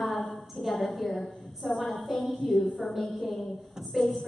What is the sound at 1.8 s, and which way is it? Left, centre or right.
A woman's voice, centre.